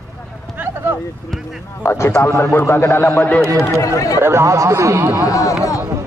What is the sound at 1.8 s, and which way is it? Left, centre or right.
A man's voice, left.